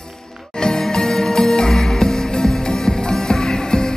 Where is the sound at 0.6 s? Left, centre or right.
Centre.